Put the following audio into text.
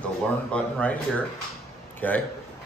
The learn button right here, okay?